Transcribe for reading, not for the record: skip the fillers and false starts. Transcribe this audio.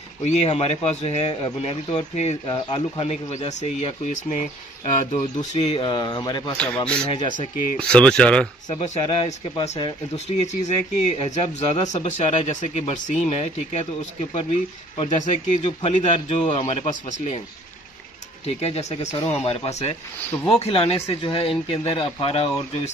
और ये हमारे पास जो है बुनियादी तौर पे आलू खाने की वजह से या कोई इसमें दूसरी हमारे पास अवामिल है, जैसा कि सब्ज़ चारा। सब्ज़ चारा इसके पास है। दूसरी ये चीज़ है कि जब ज़्यादा सब्ज़ चारा जैसे कि बरसीम है, ठीक है, तो उसके ऊपर भी, और जैसे कि जो फलीदार जो हमारे पास फसलें हैं, ठीक है, जैसे कि सरसों हमारे पास है, तो वो खिलाने से जो है इनके अंदर अफारा और जो।